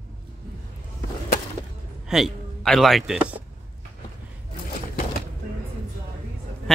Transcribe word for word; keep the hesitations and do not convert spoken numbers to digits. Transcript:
Hey, I like this.